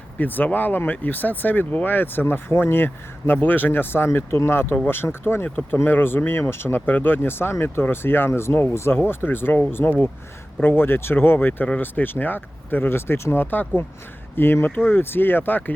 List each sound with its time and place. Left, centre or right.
0.2 s speech: left
8.3 s speech: left